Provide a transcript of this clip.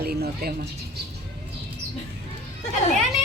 નો તેમાં.